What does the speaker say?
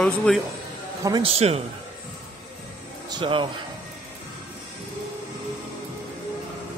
Supposedly coming soon. So.